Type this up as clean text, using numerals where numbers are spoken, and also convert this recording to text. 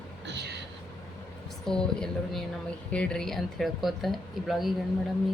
So ಎಲ್ಲರೂ ನೀವು ನಮಗೆ ಹೇಳ್ರಿ ಅಂತ ಹೇಳ್ಕೋತ ಈ ಬ್ಲಾಗಿಗೆ ಏನು ಮೇಡಮ್.